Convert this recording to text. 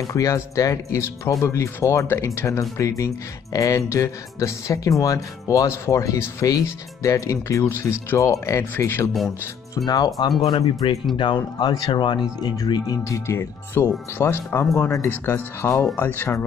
Pancreas, that is probably for the internal bleeding, and the second one was for his face, that includes his jaw and facial bones. So now I'm gonna be breaking down Alshahrani's injury in detail. So first I'm gonna discuss how Al.